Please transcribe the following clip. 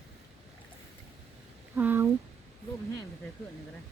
เอา ลมแห้งไปใส่เครื่องนี่ก็ได้